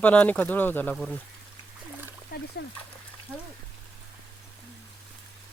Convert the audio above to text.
पण आणि खदुळ झाला पूर्ण. काय दिसत ना.